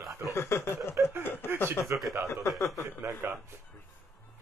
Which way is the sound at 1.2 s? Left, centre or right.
Left.